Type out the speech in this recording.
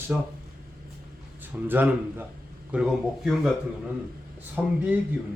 점잖습니다. 그리고 목기운 같은 거는 선비기운.